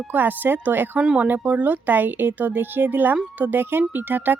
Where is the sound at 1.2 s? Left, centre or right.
Right.